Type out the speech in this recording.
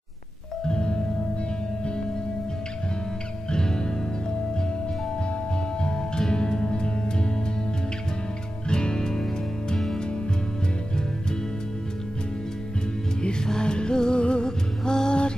If I look hard.